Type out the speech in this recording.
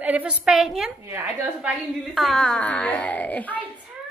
Er det fra Spanien? Ja, det er også bare lige en lille ting til Sofia. Ej. Ej, tak.